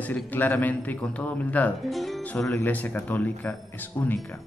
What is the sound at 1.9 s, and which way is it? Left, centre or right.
Speech, centre.